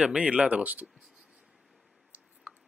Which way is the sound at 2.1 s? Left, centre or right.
Right.